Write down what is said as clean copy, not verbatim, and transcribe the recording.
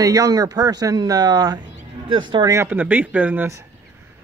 A younger person just starting up in the beef business.